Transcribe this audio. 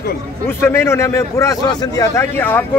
उस समय इन्होंने हमें पूरा आश्वासन दिया था कि आपको।